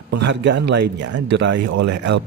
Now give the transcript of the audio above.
Penghargaan lainnya diraih oleh.